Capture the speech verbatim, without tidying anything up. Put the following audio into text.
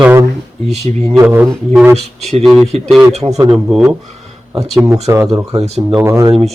이천이십이 년 이월 십칠 일 히데겔 청소년부 아침 묵상하도록 하겠습니다. 오늘 하나님이